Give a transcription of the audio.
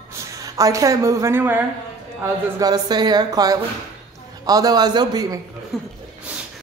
I can't move anywhere. I just gotta sit here quietly. Otherwise, they'll beat me.